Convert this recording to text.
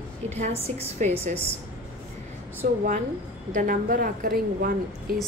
It has 6 faces. So 1, the number occurring 1 is